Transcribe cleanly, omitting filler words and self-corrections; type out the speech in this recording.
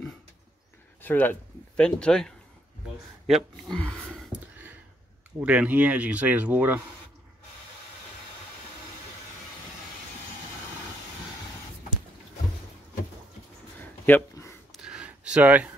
Through that vent too. Yep. All down here, as you can see, is water. Yep. So